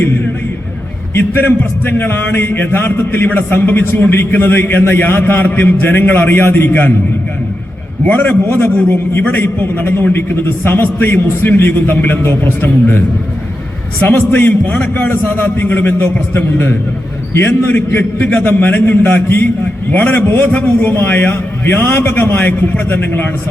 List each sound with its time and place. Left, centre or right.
1.2 s a man's voice: left
8.0 s a man's voice: left
8.7 s a man's voice: left
14.1 s a man's voice: left